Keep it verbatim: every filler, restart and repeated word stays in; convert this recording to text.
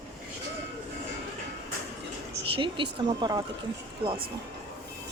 Ще якісь там апаратики. Класно.